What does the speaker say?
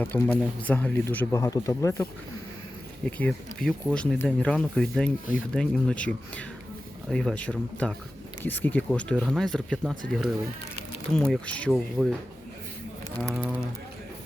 У мене взагалі дуже багато таблеток, які я п'ю кожен день, ранок, і вдень, і вночі, і вечором. Так, скільки коштує органайзер? 15 гривень. Тому якщо ви